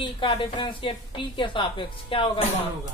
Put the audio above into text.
का differentiate T के सापेक्ष क्या होगा?